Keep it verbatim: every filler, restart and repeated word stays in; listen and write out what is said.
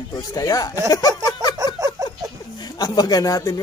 First kaya. Abangan natin.